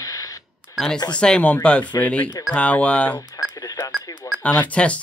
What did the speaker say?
And it's the same on both really, power. And I've tested.